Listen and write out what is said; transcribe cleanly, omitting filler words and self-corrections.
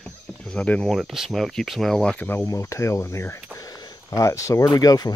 because I didn't want it to keep smelling like an old motel in here. All right, so where do we go from